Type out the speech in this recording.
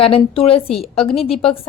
कारण तुळस ही अग्निदीपक.